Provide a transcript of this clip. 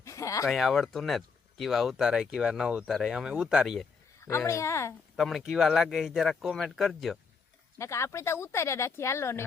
કઈ આવડતું નથી, કેવા ઉતારાય કેવા ન ઉતારાય. અમે ઉતારીએ. હમણે હા. તમને કેવા લાગે એ જરાક કોમેન્ટ કરજો. નકર આપણે તો ઉતાર્યા રાખીએ, હાલો.